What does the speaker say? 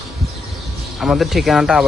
আমাদের ঠিকানাটা।